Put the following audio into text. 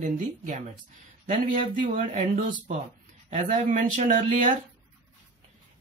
In the gametes. Then we have the word endosperm. As I have mentioned earlier,